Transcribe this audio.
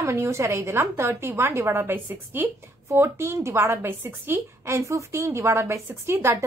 நம்ம new share எழுதலாம். 31 divided by 60, 14 divided by 60 and 15 divided by 60. That